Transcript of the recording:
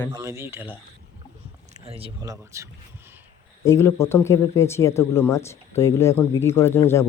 আমি দিই ঠেলা। আর এই যে ভোলা মাছ, এইগুলো প্রথম খেপে পেয়েছি এতগুলো মাছ। তো এগুলো এখন বিক্রি করার জন্য যাব।